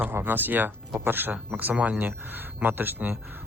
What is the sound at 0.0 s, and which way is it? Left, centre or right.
Speech, right.